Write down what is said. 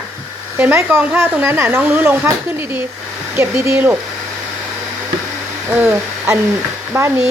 เห็นไหมกองผ้าตรงนั้นน่ะ น้องรื้อลงพับขึ้นดีๆ เก็บดีๆลูก เออ อันบ้านนี้